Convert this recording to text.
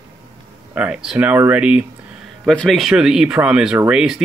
Alright, so now we're ready. Let's make sure the EEPROM is erased.